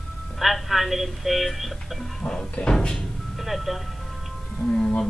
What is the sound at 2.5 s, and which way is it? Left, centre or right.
Speech, left.